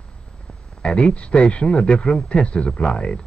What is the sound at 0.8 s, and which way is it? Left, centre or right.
A man's voice, left.